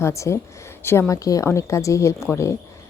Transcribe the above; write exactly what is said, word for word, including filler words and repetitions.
আছে, সে আমাকে অনেক কাজেই হেল্প করে।